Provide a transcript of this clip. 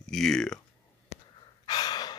Yeah.